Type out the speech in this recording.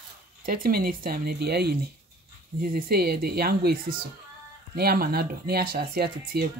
30 minutes time no deɛ ayɛ ni. Nti seesei yɛde yɛn ango esi so na yɛama no adɔ na yɛahyɛ ase atete agu.